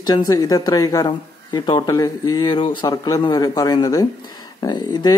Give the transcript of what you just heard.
Distance ഇത് എത്ര കാരണം ഈ ടോട്ടൽ ഈ ഒരു സർക്കിൾ എന്ന് പറയുന്നത് ഇതേ.